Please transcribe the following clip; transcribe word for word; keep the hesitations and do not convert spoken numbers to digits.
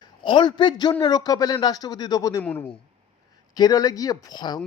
অল্পের জন্য রক্ষা পেলেন রাষ্ট্রপতি দ্রৌপদী মুর্মু। কেরলে গিয়ে ভয়ঙ্কর।